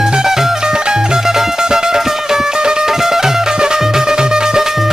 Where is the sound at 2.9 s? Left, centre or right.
Centre.